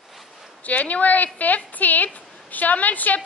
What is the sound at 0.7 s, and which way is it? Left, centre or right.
A woman's voice, left.